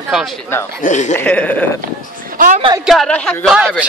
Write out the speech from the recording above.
Shit now. Oh my god, I have 5.